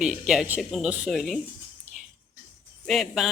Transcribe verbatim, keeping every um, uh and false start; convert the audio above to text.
Bir gerçek, bunu da söyleyeyim. Ve ben